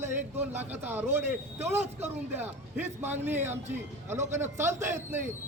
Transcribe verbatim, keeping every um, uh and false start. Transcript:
एक दोन लाखाचा रोड आहे, तेवढाच करून द्या, हीच मागणी आहे आमची. लोकांना चालता येत नाही.